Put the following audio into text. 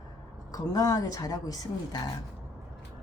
건강하게 자라고 있습니다.